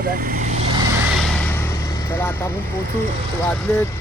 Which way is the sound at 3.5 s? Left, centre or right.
Centre.